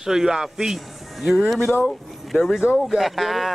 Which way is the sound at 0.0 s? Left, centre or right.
Centre.